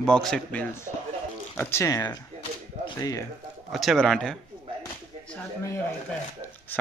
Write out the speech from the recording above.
बॉक्सेट meals अच्छे हैं यार, सही है, अच्छे ब्रांड है। साथ में ये रायता है।